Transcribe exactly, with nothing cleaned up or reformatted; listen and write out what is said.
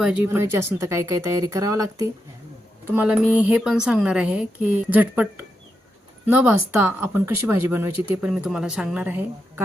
भाजी बनवायची असेल तर काय काय तयारी करावं लागते. तुम्हाला मी हे पण सांगणार आहे की झटपट न भाजता आपण कशी भाजी बनवायची ते पण मी तुम्हाला सांगणार आहे.